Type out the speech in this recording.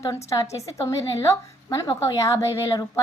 Start చేసి 9 నెలల్లో మనం ఒక 50,000 రూపాయలు.